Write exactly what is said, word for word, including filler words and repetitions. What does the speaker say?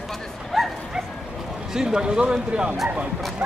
Sindaco, dove entriamo qua?